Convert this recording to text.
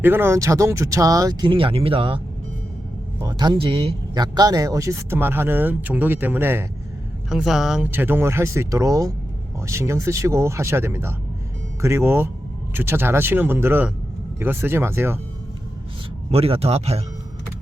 이거는 자동 주차 기능이 아닙니다. 단지 약간의 어시스트만 하는 정도이기 때문에 항상 제동을 할 수 있도록 신경 쓰시고 하셔야 됩니다. 그리고 주차 잘 하시는 분들은 이거 쓰지 마세요. 머리가 더 아파요.